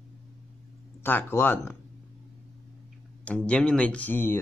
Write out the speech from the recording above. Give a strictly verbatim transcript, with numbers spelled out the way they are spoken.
Так, ладно. Где мне найти?